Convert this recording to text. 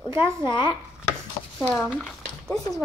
We got that. So this is what.